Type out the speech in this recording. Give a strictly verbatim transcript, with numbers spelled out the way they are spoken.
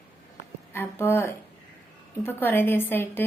അപ്പോൾ ഇപ്പോൾ കുറേ ദിവസമായിട്ട്.